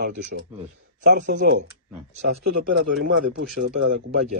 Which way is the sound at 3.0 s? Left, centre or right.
Right.